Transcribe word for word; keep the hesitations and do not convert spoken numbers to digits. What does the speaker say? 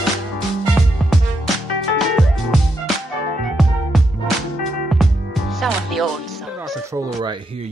Some of the old songs. Our controller right here.